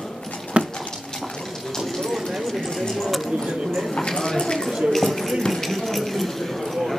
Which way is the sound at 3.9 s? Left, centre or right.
Left.